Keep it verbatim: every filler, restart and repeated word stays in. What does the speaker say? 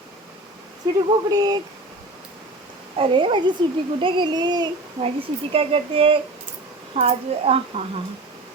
स्वीटी कुकडी. अरे, माझी स्वीटी कुठे गेली? माझी स्वीटी काय करते? हा हा हां.